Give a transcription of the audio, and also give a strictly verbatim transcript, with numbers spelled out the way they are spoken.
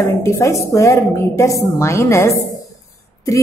Seventy five square meters minus three.